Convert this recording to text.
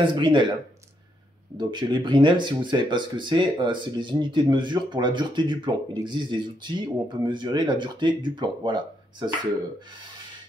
Brinell. Hein. Donc les Brinell, si vous ne savez pas ce que c'est, c'est les unités de mesure pour la dureté du plomb. Il existe des outils où on peut mesurer la dureté du plomb. Voilà, ça se...